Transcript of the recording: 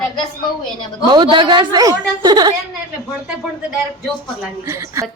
ધગસ બહુ એને બધું. બહુ ધગસ છે. એટલે ભણતે ભણતે ડાયરેક્ટ જોબ પર લાગી જાય.